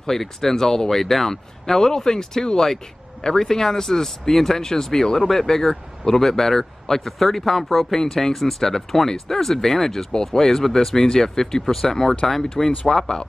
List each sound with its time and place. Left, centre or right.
0.2 s speech: centre
7.7 s speech: centre
8.0 s speech: centre